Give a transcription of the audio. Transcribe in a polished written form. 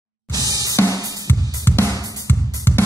(no speech)